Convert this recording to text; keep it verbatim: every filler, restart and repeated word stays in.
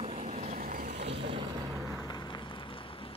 (no speech)